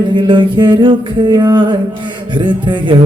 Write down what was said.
ഹൃദയ.